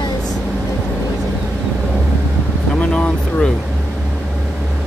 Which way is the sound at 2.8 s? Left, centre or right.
Centre.